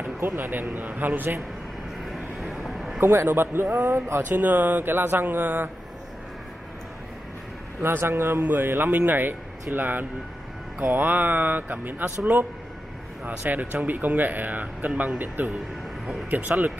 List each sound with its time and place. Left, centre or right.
0.4 s speech: right
2.5 s a sound: centre
3.0 s speech: right
7.8 s speech: right
13.2 s speech: right